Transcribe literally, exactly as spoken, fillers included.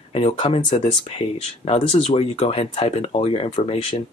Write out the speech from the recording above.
And you'll come into this page. Now this is where you go ahead and type in all your information.